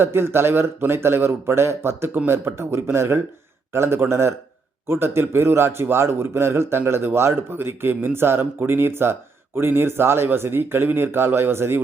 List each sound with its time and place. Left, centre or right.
0.0 s a man's voice: right